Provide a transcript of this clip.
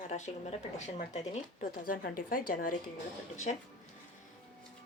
ರಾಶಿಗಳ ಮೇಲೆ ಪ್ರಿಡಿಕ್ಷನ್ ಮಾಡ್ತಾ ಇದ್ದೀನಿ. 2025 ಜನವರಿ ತಿಂಗಳ ಪ್ರಿಡಿಕ್ಷನ್.